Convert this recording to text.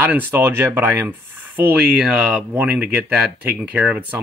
Not installed yet, but I am fully wanting to get that taken care of at some